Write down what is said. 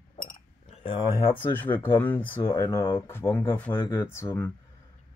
Ja, herzlich willkommen zu einer Quonker-Folge zum